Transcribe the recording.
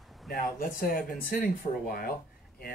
Now, let's say I've been sitting for a while.